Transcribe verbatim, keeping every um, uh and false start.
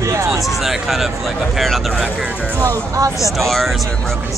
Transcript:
Influences that are kind of like apparent on the record are like Stars or Broken.